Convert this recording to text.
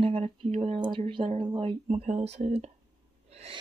I got a few other letters that are light, Michaela said.